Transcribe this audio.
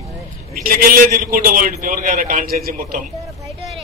ఇట్లకెళ్ళే తిరుగుకుంటూ పోయిండు దేవరకద్ర కాన్స్టిట్యున్సీ మొత్తం.